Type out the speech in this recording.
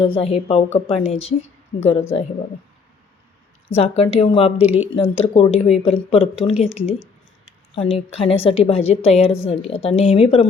आहे, पाव कप पाण्याची गरज आहे बघा. झाकण ठेवून वाफ दिली, नंतर कोरडी होईपर्यंत परतून घेतली आणि खाण्यासाठी भाजी तयार झाली. आता नेहमीप्रमाणे.